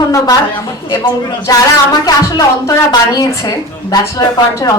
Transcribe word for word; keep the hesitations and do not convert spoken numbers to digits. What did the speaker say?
ধন্যবাদ। এবং যারা আমাকে আসলে অন্তরা বানিয়েছে, ব্যাচেলর পয়েন্টের।